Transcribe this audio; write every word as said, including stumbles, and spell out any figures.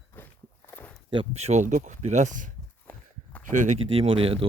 Yapmış olduk biraz. Şöyle gideyim oraya doğru.